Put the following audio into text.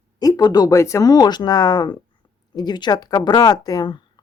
І подобається. Можна, дівчатка, брати.